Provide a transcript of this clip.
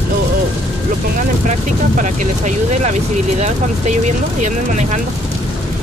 Lo pongan en práctica para que les ayude la visibilidad cuando esté lloviendo y anden manejando.